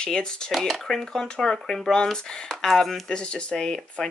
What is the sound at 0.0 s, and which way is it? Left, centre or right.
Speech, centre.